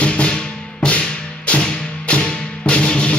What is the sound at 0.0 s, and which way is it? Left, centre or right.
Music, left.